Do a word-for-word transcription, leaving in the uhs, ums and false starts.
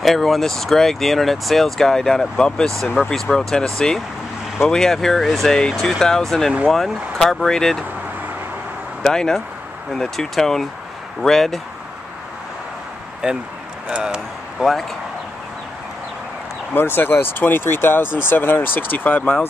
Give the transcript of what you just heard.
Hey everyone, this is Greg, the internet sales guy down at Bumpus in Murfreesboro, Tennessee. What we have here is a two thousand one carbureted Dyna in the two-tone red and uh, black. Motorcycle has twenty-three thousand seven hundred sixty-five miles.